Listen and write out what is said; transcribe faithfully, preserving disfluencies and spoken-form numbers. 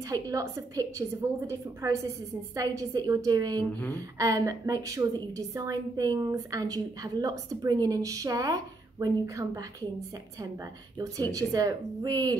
Take lots of pictures of all the different processes and stages that you're doing. Mm-hmm. Um, make sure that you design things and you have lots to bring in and share when you come back in September. Your teachers are really